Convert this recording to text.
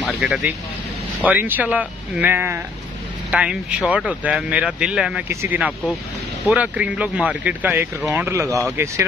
Market है। और इंशाल्लाह मैं टाइम शॉर्ट होता है, मेरा दिल है मैं किसी दिन आपको पूरा करीम ब्लॉक मार्केट का एक राउंड लगा के सिर्फ।